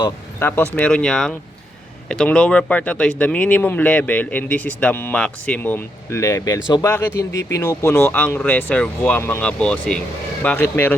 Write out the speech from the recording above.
Tapos meron niyang itong lower part na to is the minimum level and this is the maximum level. So bakit hindi pinupuno ang reservoir, mga bossing? Bakit meron